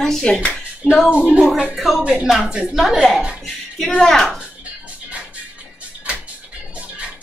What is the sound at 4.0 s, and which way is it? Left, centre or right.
Speech, centre.